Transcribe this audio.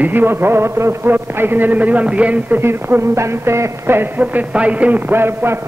Y si vosotros flotáis en el medio ambiente circundante, es porque estáis en cuerpo.